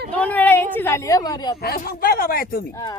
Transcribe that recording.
दोन वेळा यांची झाली हं बारी आता. मग बघा बाय तुम्ही.